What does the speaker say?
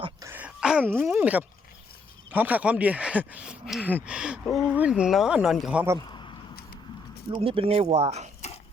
อ้าวนี่ครับ หอมค่ะหอมดี โอ้ยนอนนอนกับหอมครับ ลูกนี้เป็นไงวะ